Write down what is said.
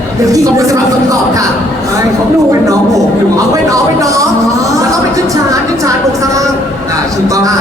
เดี๋ยว ขอบคุณสำหรับคำตอบค่ะ ไม่เขาเป็นน้องผมอยู่ เอาไปน้องไปน้องมันต้องไปขึ้นชาร์ตขึ้นชาร์ตโครงสร้าง ถูกต้อง